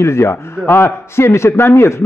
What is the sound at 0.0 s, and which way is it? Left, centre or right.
A man's voice, left.